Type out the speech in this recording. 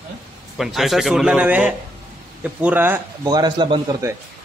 असं सोडलं नव्हे, ते पुरा बोगारसला बंद करतोय.